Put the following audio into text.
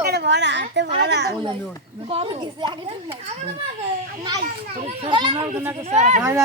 নাই।